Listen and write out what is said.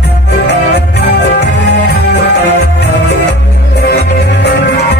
(no speech)